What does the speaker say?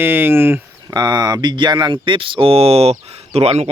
Bigyan ng tips o turuan mo.